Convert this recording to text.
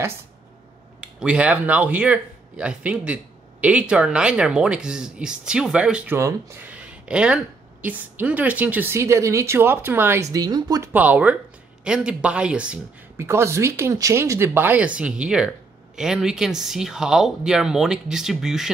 We have now here, I think the 8 or 9 harmonics is still very strong, and it's interesting to see that we need to optimize the input power and the biasing, because we can change the biasing here and we can see how the harmonic distribution.